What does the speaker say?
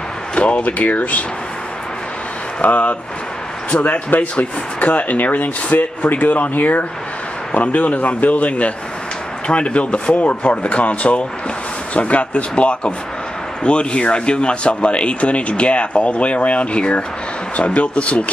All the gears. So that's basically cut and everything's fit pretty good on here. What I'm doing is I'm trying to build the forward part of the console. So I've got this block of wood here. I've given myself about an eighth of an inch gap all the way around here. So I built this little